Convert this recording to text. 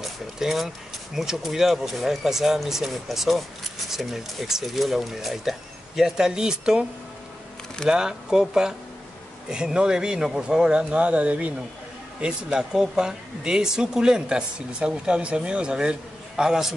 Pero tengan mucho cuidado porque la vez pasada a mí se me pasó, se me excedió la humedad. Ahí está. Ya está listo la copa, no de vino, por favor, nada de vino. Es la copa de suculentas. Si les ha gustado, mis amigos, a ver, hagan su